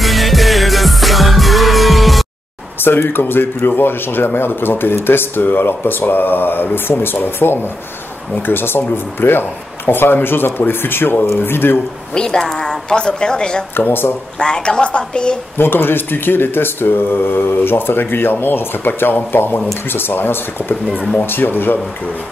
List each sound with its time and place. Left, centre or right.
0.0 s music: centre
2.8 s speech: left
12.1 s a woman's voice: centre
13.7 s speech: left
14.4 s a woman's voice: centre
15.5 s speech: left